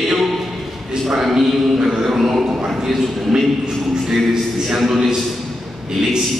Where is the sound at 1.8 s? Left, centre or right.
Centre.